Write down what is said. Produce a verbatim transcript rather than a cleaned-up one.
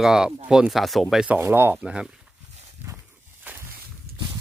ก็พ่นสะสมไปสองรอบนะครับ